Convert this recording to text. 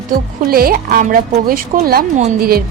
জুতো খুলে আমরা প্রবেশ করলাম মন্দিরের।